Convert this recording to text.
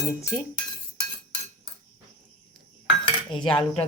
নিচ্ছি। এই যে আলুটা।